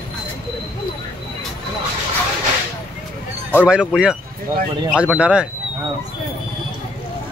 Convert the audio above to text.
और भाई लोग बढ़िया? बढ़िया। आज भंडारा है। हाँ।